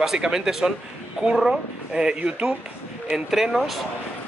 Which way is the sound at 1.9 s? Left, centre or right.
Centre.